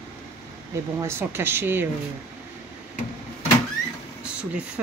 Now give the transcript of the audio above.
Mais bon, elles sont cachées sous les feuilles.